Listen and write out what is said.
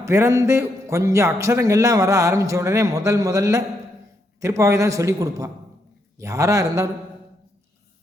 பிறந்து கொஞ்சம் அக்ஷரங்கள்லாம் வர ஆரம்பித்த உடனே முதல் முதல்ல திருப்பாவை தான் சொல்லி கொடுப்பாள், யாராக இருந்தாலும்.